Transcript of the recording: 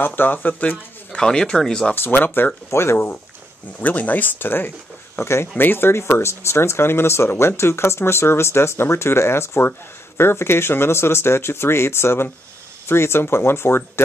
Dropped off at the county attorney's office. Went up there. Boy, they were really nice today. Okay, May 31st, Stearns County, Minnesota. Went to customer service desk number 2 to ask for verification of Minnesota Statute 387.14.